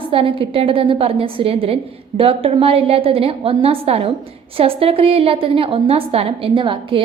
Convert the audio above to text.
സ്ഥാനം കിട്ടേണ്ടതെന്ന് പറഞ്ഞ സുരേന്ദ്രൻ ഡോക്ടർമാരില്ലാത്തതിന് ഒന്നാം സ്ഥാനവും ശസ്ത്രക്രിയയില്ലാത്തതിന് ഒന്നാം സ്ഥാനം എന്നിവ.